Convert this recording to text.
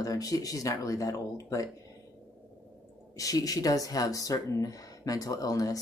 And she's not really that old, but she does have certain mental illness.